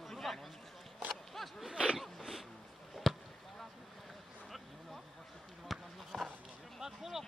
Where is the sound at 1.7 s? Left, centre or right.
Right.